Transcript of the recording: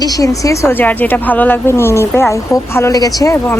ইঞ্চি। So যার যেটা ভালো লাগবে নিয়ে নিবে। I hope ভালো লেগেছে এবং।